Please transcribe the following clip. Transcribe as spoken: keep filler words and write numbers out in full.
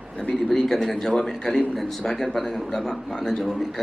Nabi diberikan dengan jawami' kalim, dan sebahagian pandangan ulama makna jawami' kalim.